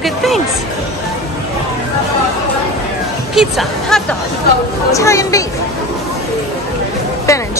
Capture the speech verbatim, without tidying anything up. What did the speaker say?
Good things. Pizza, hot dog, Italian beef, Ben and